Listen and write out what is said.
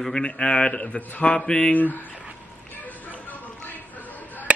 We're gonna add the topping.